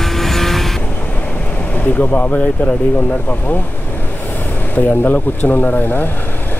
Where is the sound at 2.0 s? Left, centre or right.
Left.